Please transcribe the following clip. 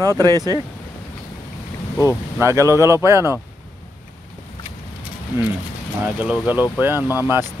No, 13. Oh, nagalaw-galaw pa yan, oh. Nagalaw-galaw pa yan, mga master.